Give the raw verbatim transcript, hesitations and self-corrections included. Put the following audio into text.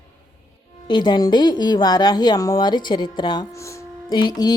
ఇదండి ఈ వారాహి అమ్మవారి చరిత్ర. ఈ ఈ.